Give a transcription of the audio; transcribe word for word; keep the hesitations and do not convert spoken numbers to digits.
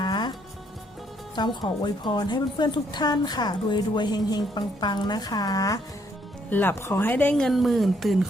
ต้อมขออวยพรให้เพื่อนๆทุกท่านค่ะ รวยๆเฮงๆ ปังๆ นะคะ หลับขอให้ได้เงินหมื่นตื่น